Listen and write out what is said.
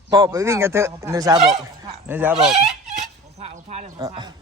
พ่อไปวิ่งกันเถอะ นายสาบอก นายสาบอก ของพระ ของพระเลย ของพระเลย